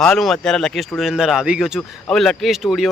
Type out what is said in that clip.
હાલ હું અત્યારે લકી સ્ટુડિયોની અંદર આવી ગયો છું. હવે લકી સ્ટુડિયો.